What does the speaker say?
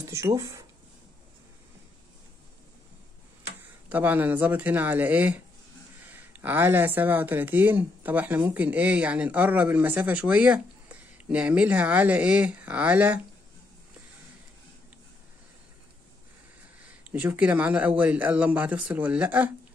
تشوف. طبعا أنا ظابط هنا على إيه؟ على 37. طبعا إحنا ممكن إيه يعني نقرب المسافة شوية، نعملها على إيه؟ على، نشوف كده معانا أول اللمبة هتفصل ولا لأ.